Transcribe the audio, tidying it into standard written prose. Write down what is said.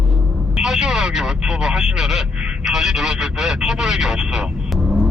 시원하게 터보 하시면은 다시 눌렀을 때 터보력이 없어요.